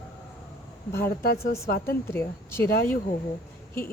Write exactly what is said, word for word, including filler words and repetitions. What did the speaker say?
भारताचं स्वातंत्र्य चिरायू होवो ही.